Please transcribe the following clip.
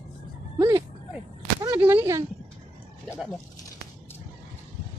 Mani. Parang naging mani yan. Ilaga mo.